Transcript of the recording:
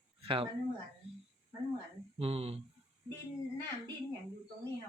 ครับ มันเหมือนดิน น้ำดินหยังอยู่ตรงนี้